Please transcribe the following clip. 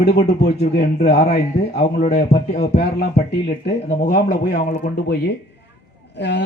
விடுபட்டு போச்சிருக்கு என்று ஆராய்ந்து அவங்களுடைய பேரெல்லாம் பட்டியலிட்டு அந்த முகாமில் போய் அவங்கள கொண்டு போய்.